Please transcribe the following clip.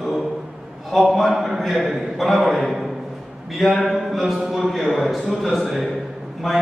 Hoffmann પ્રક્રિયા કરી. કોના વડે? Br2 4KOH. શું થશે?